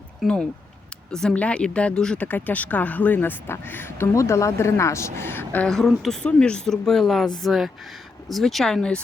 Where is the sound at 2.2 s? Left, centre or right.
Left.